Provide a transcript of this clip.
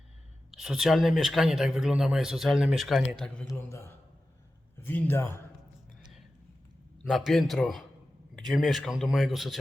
Socjalne mieszkanie, tak wygląda moje socjalne mieszkanie, tak wygląda winda na piętro, gdzie mieszkam, do mojego socjalnego.